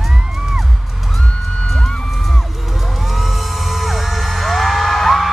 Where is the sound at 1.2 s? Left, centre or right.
Left.